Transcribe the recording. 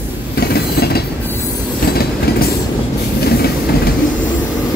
(no speech)